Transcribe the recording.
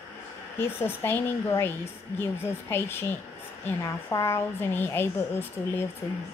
His sustaining grace gives us patience in our trials and enables us to live to